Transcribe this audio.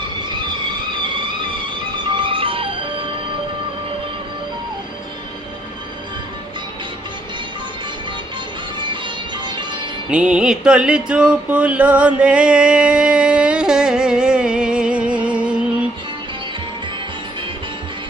నీ తొలి చూపులోనే.